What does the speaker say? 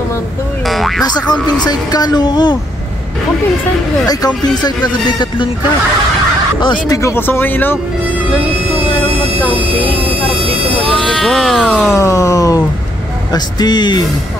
Naman to eh. Nasa camping site ka, loko. Camping site nga. Ay, camping site, nasa Decathlon ka. Ah, astig, buksan mo yung ilaw. Namiss ko nga lang mag-camping. Sarap dito malamig. Wow! Astig.